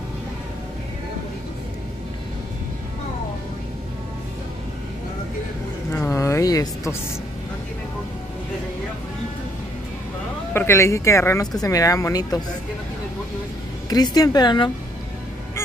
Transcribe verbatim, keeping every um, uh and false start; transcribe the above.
Ay, estos. Porque le dije que agarré unos que se miraran bonitos. Cristian, pero no.